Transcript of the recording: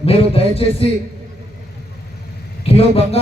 మీరు దయచేసి కిలో బంగారం.